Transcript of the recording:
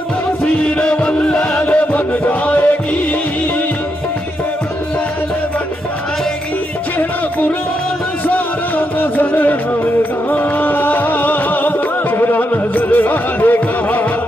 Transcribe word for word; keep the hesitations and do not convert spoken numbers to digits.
तस्वीर वल्लैल बन जाएगी, बन जाएगी। चेहरा कुरान सारा नजर आएगा, चेहरा नजर आएगा।